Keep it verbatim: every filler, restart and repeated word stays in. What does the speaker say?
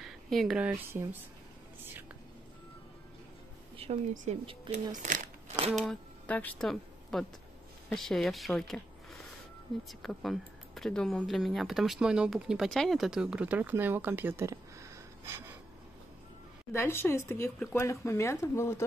И играю в Sims. Сирка. Еще мне семечек принес. Вот. Так что, вот, вообще я в шоке. Видите, как он придумал для меня. Потому что мой ноутбук не потянет эту игру, только на его компьютере. Дальше из таких прикольных моментов было то,